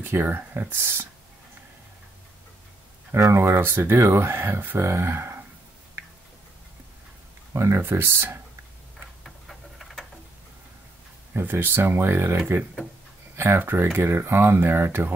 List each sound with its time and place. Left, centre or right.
0.0 s speech: right
3.1 s speech: right
7.5 s speech: right
9.2 s a sound: centre
11.3 s speech: right
13.4 s speech: right